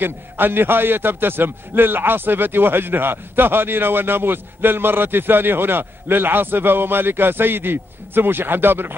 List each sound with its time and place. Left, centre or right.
0.0 s a man's voice: right